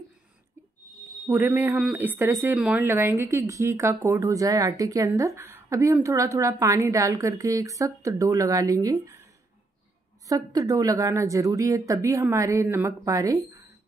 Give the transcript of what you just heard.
पूरे में हम इस तरह से मोइन लगाएंगे कि घी का कोट हो जाए आटे के अंदर। अभी हम थोड़ा थोड़ा पानी डाल करके एक सख्त डो लगा लेंगे। सख्त डो लगाना ज़रूरी है, तभी हमारे नमक पारे।